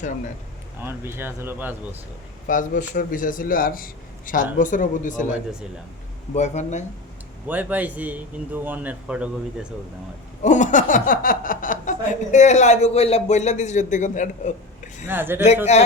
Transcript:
আপনার? আমার ভিসা ছিল 5 বছর। 5 বছর ভিসা ছিল আর 7 বছর অবৈধ ছিলেন। অবৈধ ছিলাম। ভয় পান নাই? ভয় পাইছি, কিন্তু অন্যের ফটোকপিতে চলতাম আর কি। ও মা, লাইভে কইলা বইলা দিছি সত্যি কথাটা। না, যেটা দেখ, সত্য।